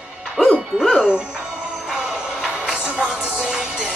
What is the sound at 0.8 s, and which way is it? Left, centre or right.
Speech, centre.